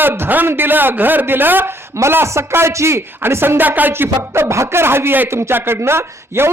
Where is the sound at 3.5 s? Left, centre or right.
Right.